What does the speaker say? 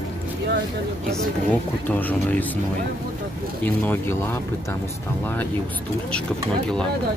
И сбоку тоже он резной. И ноги, лапы там у стола, и у стульчиков ноги, лапы.